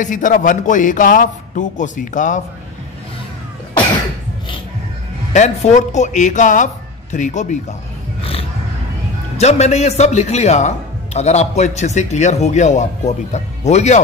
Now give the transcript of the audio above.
इसी तरह 1 को ए का हाफ, 2 को सी का half and fourth को ए का हाफ, 3 को बी का हाफ। जब मैंने ये सब लिख लिया, अगर आपको अच्छे से क्लियर हो गया हो, आपको अभी तक हो गया।